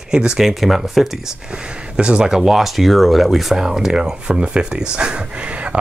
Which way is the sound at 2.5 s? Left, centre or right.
Centre.